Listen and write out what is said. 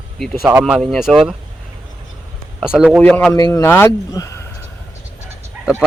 Dito sa Camarines Sur. Kasalukuyan kaming.